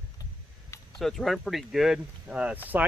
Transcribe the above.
So it's running pretty good.